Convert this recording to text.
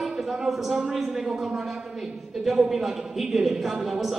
Because I know for some reason they're going to come right after me. The devil be like, he did it. The cop be like, what's up?